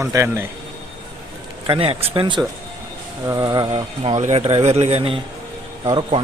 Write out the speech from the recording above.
ఉంటాయండి. కానీ ఎక్స్పెన్స్ మామూలుగా డ్రైవర్లు కానీ ఎవరు.